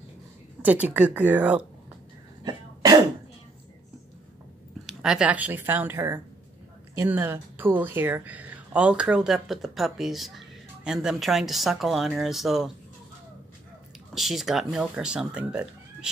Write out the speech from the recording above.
Such a good girl. I've actually found her in the pool here, all curled up with the puppies, and them trying to suckle on her as though she's got milk or something, but